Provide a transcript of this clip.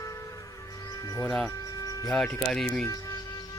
भुवना ह्या ठिकाणी मी.